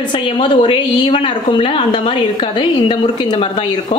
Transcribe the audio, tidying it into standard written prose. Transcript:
செய்யும் போது ஒரே ஈவனாக இருக்கும்ல, அந்த மாதிரி இருக்காது. இந்த முறுக்கு இந்த மாதிரி தான் இருக்கும்.